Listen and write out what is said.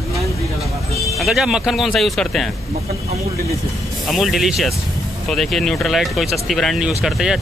Uncle जी आप मक्खन कौन सा यूज़ करते हैं? मक्खन अमूल डिलीशियस। अमूल डिलीशियस। तो देखिए न्यूट्रालाइट कोई सस्ती ब्रांड यूज़ करते हैं।